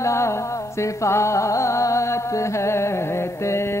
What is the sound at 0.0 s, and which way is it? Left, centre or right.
Music, left.